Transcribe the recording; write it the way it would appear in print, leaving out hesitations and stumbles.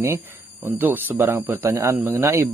Untuk sebarang pertanyaan mengenai.